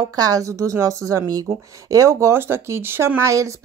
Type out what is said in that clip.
O caso dos nossos amigos, eu gosto aqui de chamar eles.